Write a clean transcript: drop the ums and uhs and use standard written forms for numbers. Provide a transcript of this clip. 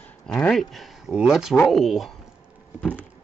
All right, let's roll.